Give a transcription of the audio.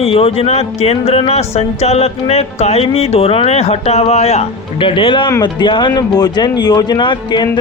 યોજના કેન્દ્રના સંચાલકને કાયમી ધોરણે હટાવાયા. ઢઢેલા મધ્યાહન ભોજન યોજના કેન્દ્ર.